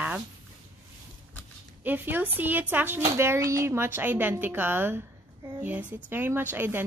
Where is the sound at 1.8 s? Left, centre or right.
Centre.